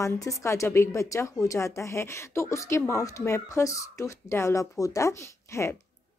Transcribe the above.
Months का जब एक बच्चा हो जाता है तो उसके माउथ में first tooth develop होता है।